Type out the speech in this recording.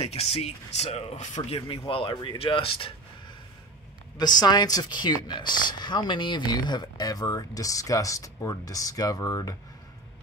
Take a seat, so forgive me while I readjust. The science of cuteness. How many of you have ever discussed or discovered